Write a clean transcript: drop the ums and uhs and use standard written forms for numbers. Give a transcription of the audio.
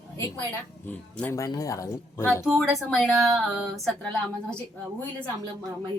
एक महिना. नाही, महिना नाही झाला अजून. हा, थोडासा महिना 17ला आम्हाला म्हणजे होईलच आम्हाला महिना.